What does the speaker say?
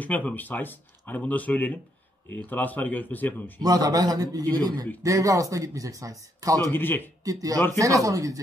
Yapıyormuş Saiss. Hani bunu da söyleyelim. Transfer görüşmesi yapıyormuş. Murat abi, ben sana net bilgi vereyim mi? Devre arasında gitmeyecek Saiss. Kalacak. Yok, gidecek. Gitti ya. Sene sonu gidecek.